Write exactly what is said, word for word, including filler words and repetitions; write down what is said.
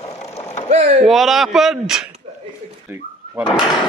What happened? Two, one.